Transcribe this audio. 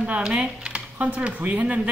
다음에 컨트롤 V 했는데.